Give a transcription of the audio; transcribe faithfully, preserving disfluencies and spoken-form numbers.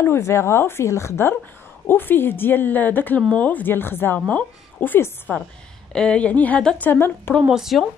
Aloe vera، وفيه الخضر، وفيه ديال داك الموف ديال الخزامه، وفيه الصفر. آه يعني هذا الثمن promotion.